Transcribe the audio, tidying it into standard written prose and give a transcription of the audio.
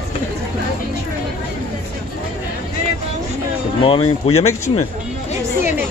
Good morning. Bu yemek için mi? Hepsi yemek.